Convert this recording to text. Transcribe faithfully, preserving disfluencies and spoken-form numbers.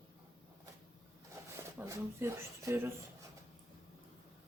Vazomuzu yapıştırıyoruz.